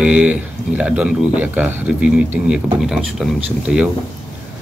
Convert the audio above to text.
Ngi la don ruh ïa ka review meeting ïa kaba ngi dang shu don mynshem taïew.